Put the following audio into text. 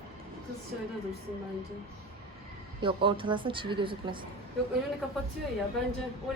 Kız şöyle dursun bence. Yok, ortalasın, çivi gözükmesin. Yok, önünü kapatıyor ya bence.